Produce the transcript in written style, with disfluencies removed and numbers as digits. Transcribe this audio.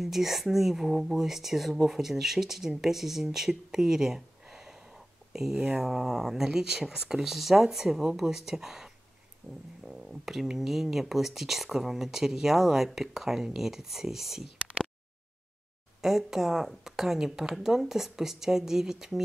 Десны в области зубов 1,6, 1,5, 1,4. И наличие васкуляризации в области применения пластического материала апикальнее рецессий. Это ткани пародонта спустя 9 месяцев.